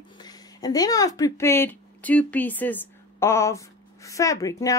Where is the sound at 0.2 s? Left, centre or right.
Centre.